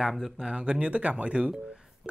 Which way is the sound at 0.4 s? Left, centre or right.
Right.